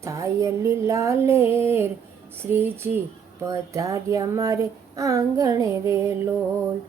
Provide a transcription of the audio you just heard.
થાય લીલા લેર, શ્રીજી પધાર્યા મારે આંગણે રે લોલ.